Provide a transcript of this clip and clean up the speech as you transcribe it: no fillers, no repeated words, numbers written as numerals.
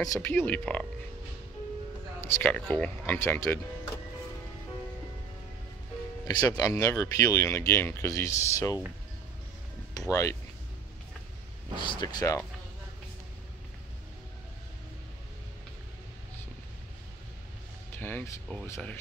It's a Peely pop. It's kind of cool. I'm tempted. Except I'm never Peely in the game because he's so bright. He sticks out. Some tanks. Oh, is that a